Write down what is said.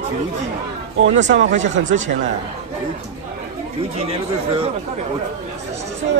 九几年。哦，那3万块钱很值钱了。九几年那个时候，我。